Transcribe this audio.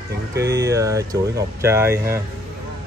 Những cái chuỗi ngọc trai ha.